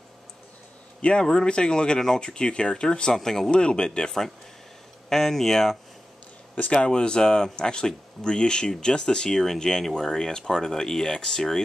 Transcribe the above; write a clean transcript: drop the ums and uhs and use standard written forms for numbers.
Yeah, we're going to be taking a look at an UltraQ character, something a little bit different. And yeah, this guy was actually reissued just this year in January as part of the EX series.